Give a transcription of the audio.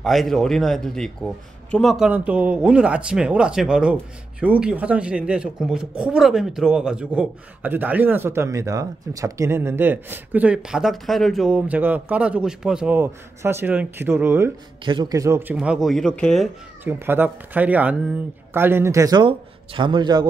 아이들, 어린아이들도 있고, 좀 아까는 또 오늘 아침에 바로 저기 화장실인데 저 구멍에서 코브라뱀이 들어와가지고 아주 난리가 났었답니다. 좀 잡긴 했는데, 그래서 이 바닥 타일을 좀 제가 깔아주고 싶어서 사실은 기도를 계속 계속 지금 하고, 이렇게 지금 바닥 타일이 안 깔려있는 데서 잠을 자고.